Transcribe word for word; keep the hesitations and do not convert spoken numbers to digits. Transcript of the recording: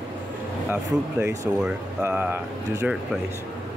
A fruit place or a dessert place.